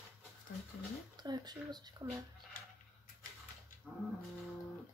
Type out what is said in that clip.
Trochę krzywo coś kamerę.